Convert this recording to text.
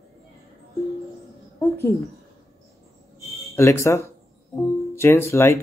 Okay. Alexa, change light.